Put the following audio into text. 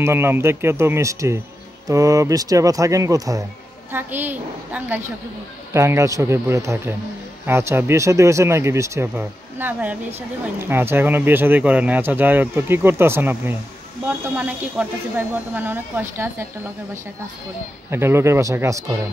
সুন্দর নাম, দেখতে তো মিষ্টি। তো বৃষ্টি আপা থাকেন কোথায়? থাকি টাঙ্গাইল সখীপুর। টাঙ্গাইল সখীপুরে থাকেন। আচ্ছা, বিয়ে শাদী হয়েছে নাকি বৃষ্টি আপা? না ভাইয়া, বিয়ে শাদী হয়নি। আচ্ছা, এখনো বিয়ে শাদী করেন নাই। আচ্ছা যাই হোক, তো কি করতেছেন আপনি? বর্তমানে কি করতেছি ভাই, বর্তমানে অনেক কষ্ট আছে, একটা লোকের বাসায় কাজ করি। একটা লোকের বাসায় কাজ করেন।